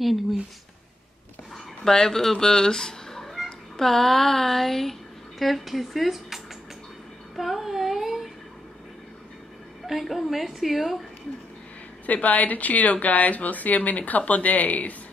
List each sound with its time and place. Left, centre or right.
0.0 s a woman's voice: centre
1.9 s a woman's voice: centre
7.3 s a sound: centre
9.8 s a woman's voice: centre
12.1 s speech: left